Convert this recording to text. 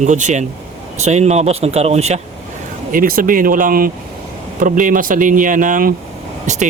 Goods yan. So yun mga boss, nagkaroon siya. Ibig sabihin walang problema sa linya ng.